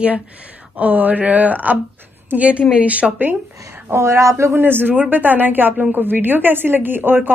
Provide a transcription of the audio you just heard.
है। और अब ये थी मेरी शॉपिंग और आप लोगों ने ज़रूर बताना कि आप लोगों को वीडियो कैसी लगी और।